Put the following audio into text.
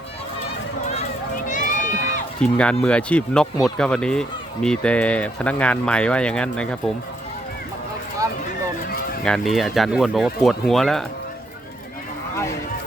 ทีมงานมืออาชีพนกหมดครับวันนี้ มีแต่พนักงานใหม่ว่าอย่างนั้นนะครับผม งานนี้อาจารย์อ้วนบอกว่าปวดหัวแล้ว